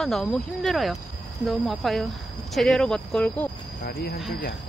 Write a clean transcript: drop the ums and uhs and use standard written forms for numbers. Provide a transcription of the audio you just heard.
너무 힘들어요. 너무 아파요. 제대로 못 걸고. 다리 한쪽이 아파.